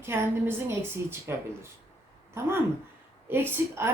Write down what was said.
Kendimizin eksiği çıkabilir. Tamam mı? Eksik.